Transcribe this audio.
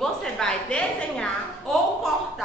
Você vai desenhar ou cortar.